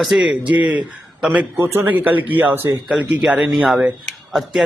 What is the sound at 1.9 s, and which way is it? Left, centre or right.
Speech, right.